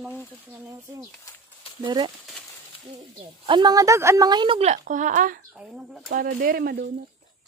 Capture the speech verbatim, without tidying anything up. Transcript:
Dere. An mga dag, an mga hinugla ko ha ah. Para dere madunot.